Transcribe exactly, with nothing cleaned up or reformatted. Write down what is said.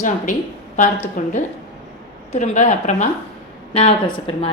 அப்படி பார்த்து கொண்டு திரும்ப அப்புறமா நாவுக்கரச பெருமான்.